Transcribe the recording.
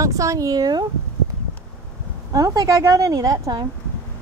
Joke's on you. I don't think I got any that time.